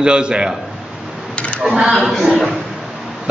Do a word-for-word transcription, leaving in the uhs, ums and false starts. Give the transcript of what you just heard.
这是谁啊？